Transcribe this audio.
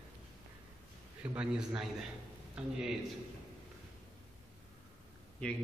Chyba nie znajdę. No nic. Niech.